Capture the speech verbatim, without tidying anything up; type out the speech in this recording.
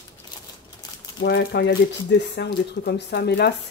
Ouais, quand il y a des petits dessins ou des trucs comme ça. Mais là,